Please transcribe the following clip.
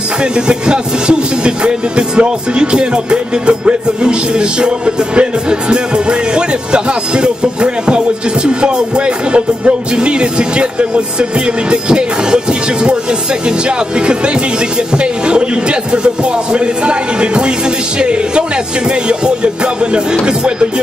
Suspended the Constitution defended this law, so you cannot bend it. The resolution is short, but the benefits never end. What if the hospital for grandpa was just too far away, or the road you needed to get there was severely decayed, or teachers working second jobs because they need to get paid, or you desperate for parks when it's 90 degrees in the shade? Don't ask your mayor or your governor, cause whether you're